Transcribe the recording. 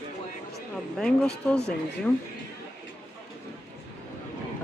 Está bem gostosinho, viu?